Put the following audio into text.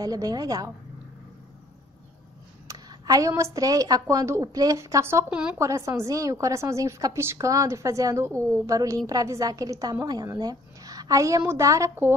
É bem legal. Aí eu mostrei a quando o player ficar só com um coraçãozinho, o coraçãozinho fica piscando e fazendo o barulhinho pra avisar que ele tá morrendo, né? Aí é mudar a cor.